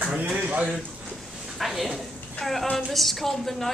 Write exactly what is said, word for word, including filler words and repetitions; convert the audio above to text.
Alright, uh, this is called The Night.